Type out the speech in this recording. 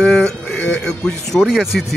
कोई स्टोरी ऐसी थी।